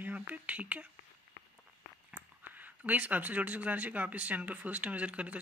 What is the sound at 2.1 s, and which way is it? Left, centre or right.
Speech, right.